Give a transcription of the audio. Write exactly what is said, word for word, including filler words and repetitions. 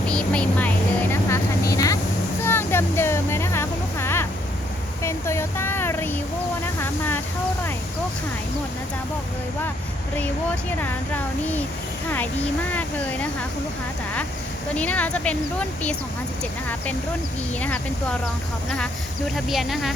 ปีใหม่ ๆ เลยนะคะคันนี้นะ เครื่องเดิมๆเลยนะคะคุณลูกค้า เป็น Toyota Revo นะคะ มาเท่าไหร่ก็ขายหมดนะจ๊ะ บอกเลยว่า Revo ที่ร้านเรานี่ขายดีมากเลยนะคะ คุณลูกค้าจ๋า ตัวนี้นะคะจะเป็นรุ่นปี สองพันสิบเจ็ด นะคะ เป็นรุ่น E นะคะ เป็นตัวรองท็อปนะคะ ดูทะเบียนนะคะ